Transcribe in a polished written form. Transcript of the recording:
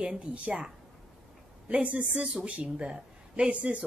檐底下，类似私塾型的，类似所。